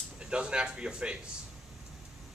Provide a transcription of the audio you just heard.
It doesn't have to be a face.